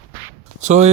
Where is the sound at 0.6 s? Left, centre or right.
Right.